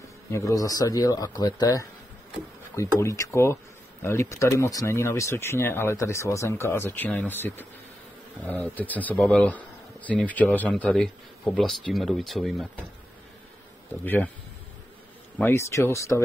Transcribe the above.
Někdo zasadil a kvete, takový políčko. Líp tady moc není na Vysočině, ale tady svazenka a začínají nosit. Teď jsem se bavil s jiným včelařem tady v oblasti medovicový med. Takže mají z čeho stavět.